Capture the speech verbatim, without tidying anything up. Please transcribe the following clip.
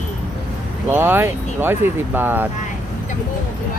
ร้อยร้อยสี่สิบบาท ใช่จัมโบ้คือ